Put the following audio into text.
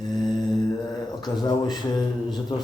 Okazało się, że to